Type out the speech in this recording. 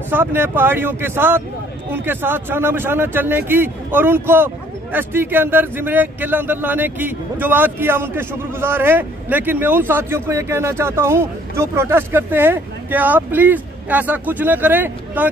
सब ने पहाड़ियों के साथ, उनके साथ शाना बशाना चलने की और उनको एसटी के अंदर ज़िमरे के अंदर लाने की जो बात की, हम उनके शुक्रगुजार हैं। लेकिन मैं उन साथियों को ये कहना चाहता हूँ जो प्रोटेस्ट करते हैं कि आप प्लीज़ ऐसा कुछ न करें।